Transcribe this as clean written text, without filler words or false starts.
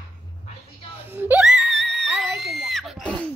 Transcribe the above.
I like it.